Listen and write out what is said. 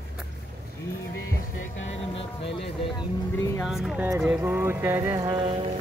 Jivesh कर्मफलद इन्द्रियान्तरगोचरः।